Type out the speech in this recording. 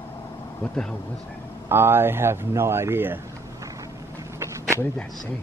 What the hell was that? I have no idea. What did that say?